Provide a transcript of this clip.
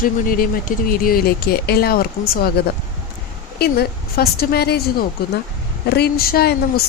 മാട്രിമോണിയുടെ മറ്റൊരു വീഡിയോയിലേക്ക് എല്ലാവർക്കും സ്വാഗതം. ഇന്ന് ഫസ്റ്റ് മാരേജ് നോക്കുന്ന റിൻഷ എന്ന